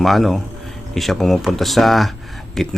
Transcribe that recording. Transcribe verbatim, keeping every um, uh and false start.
Ano, hindi siya pumupunta sa gitna.